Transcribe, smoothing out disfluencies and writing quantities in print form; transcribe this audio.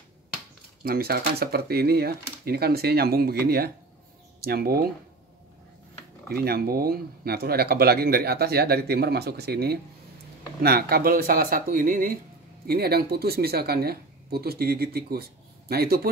Nah, misalkan seperti ini ya. Ini kan mestinya nyambung begini ya. Nyambung. Ini nyambung. Nah, terus ada kabel lagi yang dari atas ya, dari timer masuk ke sini. Nah, kabel salah satu ini nih, ini ada yang putus misalkan ya, putus digigit tikus. Nah, itu pun